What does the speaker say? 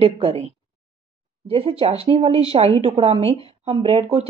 Dip करें। जैसे चाशनी वाली शाही टुकड़ा में हम ब्रेड को।